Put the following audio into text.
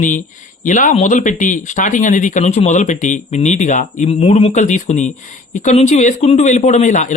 ఇలా మొదలుపెట్టి స్టార్టింగ్ అనేది ఇక్కడ నుంచి మొదలుపెట్టి మీరు నీట్గా ఈ 3 ముక్కలు తీసుకుని ఇక్కడ నుంచి వేసుకుంటూ వెళ్ళిపోవడమే. ఇలా.